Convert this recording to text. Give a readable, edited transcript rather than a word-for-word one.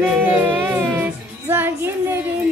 Zor günlerin.